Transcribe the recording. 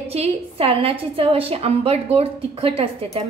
याची सारणाची चव अशी आंबट गोड तिखट असते. त्यामुळे.